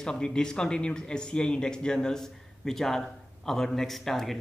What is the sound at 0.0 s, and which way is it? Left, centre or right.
Speech, centre.